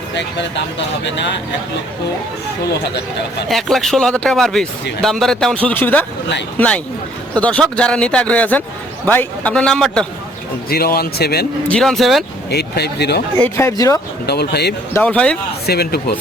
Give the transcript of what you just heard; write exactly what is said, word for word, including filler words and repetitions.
একবারে দাম দর হবে না, এক লক্ষ ষোলো হাজার টাকা পার। এক লাখ ষোলো হাজার টাকা পার পিস। জি ভাই। দাম দরের তেমন সুযোগ সুবিধা নাই। নাই। তো দর্শক, যারা নিতে আগ্রহী আছেন, ভাই, আপনার নাম্বারটা? Zero one seven zero one seven eight five zero eight five zero double five double five seven two four.